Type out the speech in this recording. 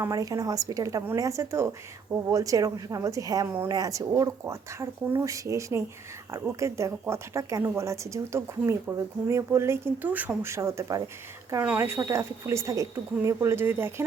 আমার এখানে হসপিটালটা মনে আছে তো? ও বলছে এরকম, আমি বলছি হ্যাঁ মনে আছে। ওর কথার কোনো শেষ নেই। আর ওকে দেখো কথাটা কেন বলা আছে, যেহেতু ঘুমিয়ে পড়বে, ঘুমিয়ে পড়লেই কিন্তু সমস্যা হতে পারে, কারণ অনেক সময় ট্রাফিক পুলিশ থাকে, একটু ঘুমিয়ে পড়লে যদি দেখে।